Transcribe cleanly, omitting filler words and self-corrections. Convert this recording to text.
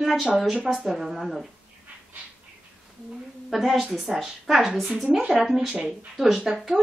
Начало я уже поставила на 0. Подожди, Саш, каждый сантиметр отмечай. Тоже такой.